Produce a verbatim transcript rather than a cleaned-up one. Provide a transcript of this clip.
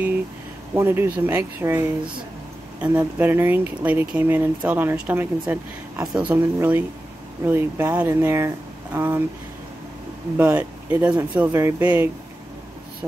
Want to do some x-rays? And the veterinarian lady came in and felt on her stomach and said, I feel something really, really bad in there, um, but it doesn't feel very big. So.